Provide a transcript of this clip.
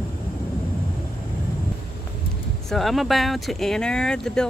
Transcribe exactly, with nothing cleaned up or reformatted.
So I'm about to enter the building.